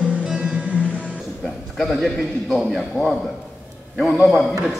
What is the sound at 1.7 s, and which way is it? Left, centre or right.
A man's voice, centre.